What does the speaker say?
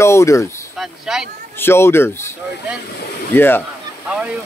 Shoulders. Sunshine. Shoulders. Jordan. Yeah. How are you?